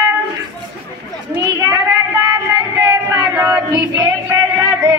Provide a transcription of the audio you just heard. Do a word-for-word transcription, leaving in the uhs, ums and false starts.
Mi garganta no es de palo ni de perla de.